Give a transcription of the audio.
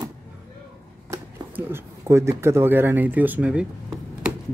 कोई दिक्कत वगैरह नहीं थी उसमें भी।